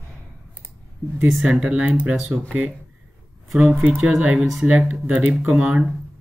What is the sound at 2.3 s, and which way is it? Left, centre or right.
Speech, right.